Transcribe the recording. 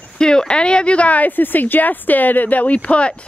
To any of you guys who suggested that we put